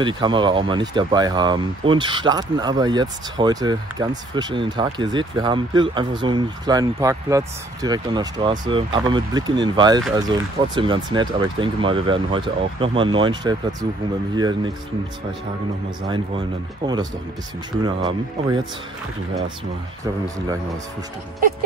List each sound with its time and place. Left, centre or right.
0.0 s speech: centre
16.1 s speech: centre